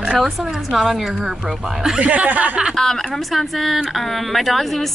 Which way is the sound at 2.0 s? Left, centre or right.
Right.